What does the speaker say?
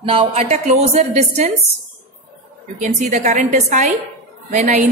Now at a closer distance, you can see the current is high. When I